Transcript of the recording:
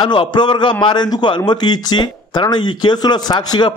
తాను అప్రూవర్గా మారేందుకు అనుమతి ఇచ్చి తనను ఈ కేసులో సాక్షిగా